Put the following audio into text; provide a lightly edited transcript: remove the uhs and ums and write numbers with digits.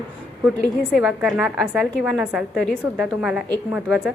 कुठलीही सेवा करणार असाल किंवा नसाल तरीसुद्धा तुम्हाला एक महत्त्वाचं.